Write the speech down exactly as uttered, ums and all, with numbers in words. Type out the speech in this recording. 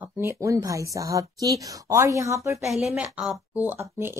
अपने उन भाई साहब की। और यहाँ पर पहले मैं आपको अपने।